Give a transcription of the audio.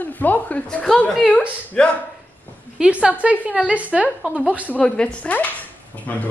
Vlog, het groot nieuws. Ja. Hier staan twee finalisten van de worstenbroodwedstrijd.